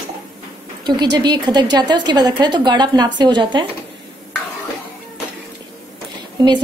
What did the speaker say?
क्योंकि जब ये खदक जाता है उसके बाद रखा है तो गाढ़ा अपने आप से हो जाता है। मैं इसमें।